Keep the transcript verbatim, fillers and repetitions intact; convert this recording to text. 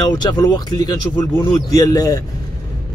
حتى في الوقت اللي كنشوفوا البنود ديال.